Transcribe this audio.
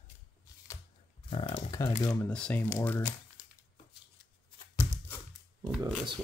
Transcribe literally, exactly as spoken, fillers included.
All right, we'll kind of do them in the same order. We'll go this way.